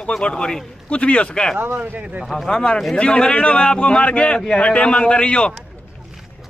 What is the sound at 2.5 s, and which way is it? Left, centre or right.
Speech, centre.